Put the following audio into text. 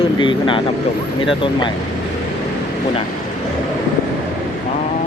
รื่นดีขนาดท่านผู้ชม มีแต่ต้นไม้ ພຸ້ນນະ. ອໍ